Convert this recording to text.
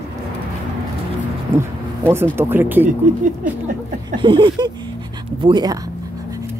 옷은 또 그렇게 입고. 뭐야.